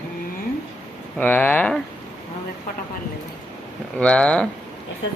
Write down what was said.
વાહ. હવે ફોટો પાડી લેજો. વાહ.